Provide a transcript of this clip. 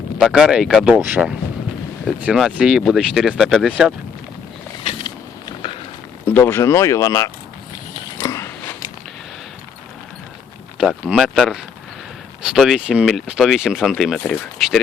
Така рейка довша. Ціна цієї буде 450. Довжиною вона так, метр 108 сантиметрів.